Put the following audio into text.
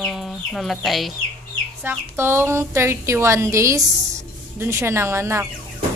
Mamatay. Saktong 31 days, dun siya nanganak.